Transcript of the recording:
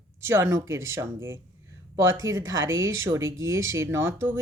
চণকের সঙ্গে। পথের ধারে সরে গিয়ে সে নত।